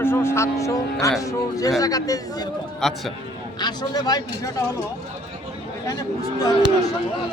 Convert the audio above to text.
700, 800, যে জায়গাতে যেরকম। আচ্ছা। আসলে ভাই বিষয়টা হলো এখানে বুঝতে হবে দর্শক।